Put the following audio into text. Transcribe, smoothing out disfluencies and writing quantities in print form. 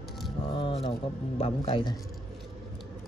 Nó đâu có 3-4 cây thôi.